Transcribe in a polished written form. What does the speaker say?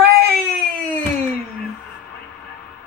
Train!